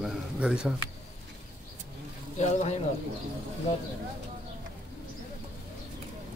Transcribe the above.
Zehri Sahib.